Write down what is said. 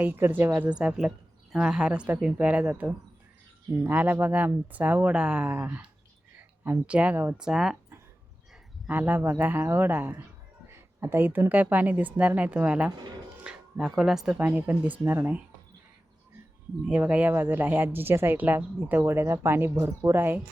इकडच्या बाजूचा आपला हा रस्ता पिंपळ्याला जातो. आला बघा आमचा ओढा, आमच्या गावचा आला बघा हा ओढा. आता इथून काय पाणी दिसणार नाही तुम्हाला, दाखवलं असतं पाणी पण दिसणार नाही. हे बघा या बाजूला आहे आजीच्या साईडला, इथं ओढ्याला पाणी भरपूर आहे.